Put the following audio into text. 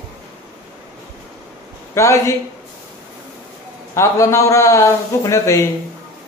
काळजी, आपला नवरा दुखण्यात आहे.